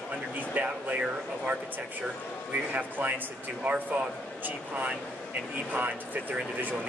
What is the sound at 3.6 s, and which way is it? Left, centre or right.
Speech, right.